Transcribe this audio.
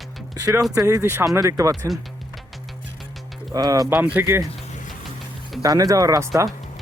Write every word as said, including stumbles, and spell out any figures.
সেটা হচ্ছে এই যে সামনে দেখতে পাচ্ছেন, বাম থেকে ডানে যাওয়ার রাস্তা।